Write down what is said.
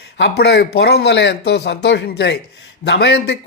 అప్పుడు అవి పూర్వం వలె ఎంతో సంతోషించాయి. దమయంతి.